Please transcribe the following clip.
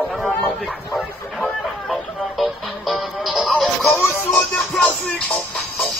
А у кого сегодня праздник?